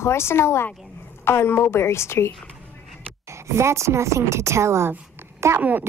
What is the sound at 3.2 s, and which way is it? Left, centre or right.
Speech, right.